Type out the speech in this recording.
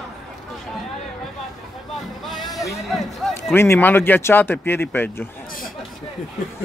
Quindi mano ghiacciata e piedi peggio.